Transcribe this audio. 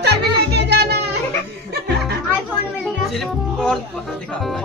भी लेके जाना है। आईफोन मिल गया। सिर्फ और दिखा।